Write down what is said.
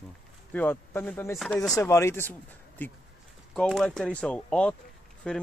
Tyjo, Pemi si tady zase valí ty koule, které jsou od firmy.